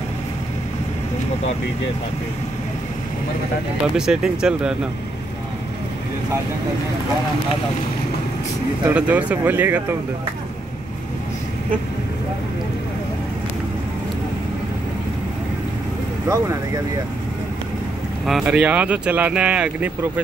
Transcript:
तुम बताओ डीजे साथी। तो अभी सेटिंग चल रहा है ना, थोड़ा जोर से बोलिएगा तुम तो। ब्लॉग बना रहे क्या भैया? हाँ, और यहाँ जो चलाना है अग्नि प्रोफेशनल।